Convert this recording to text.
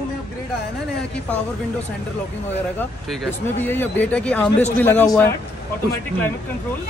में अपग्रेड आया ना नया कि power window centre locking वगैरह का, ठीक है। इसमें भी यही अपडेट है कि आर्मरेस्ट भी लगा हुआ है, automatic climate control.